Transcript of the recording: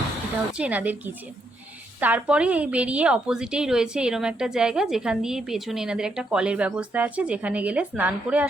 এটা হচ্ছে এনাদের কিচেন। তারপরে এই বেরিয়ে অপোজিটেই রয়েছে এরম একটা জায়গা, যেখান দিয়ে পেছনে এনাদের একটা কলের ব্যবস্থা আছে, যেখানে গেলে স্নান করে।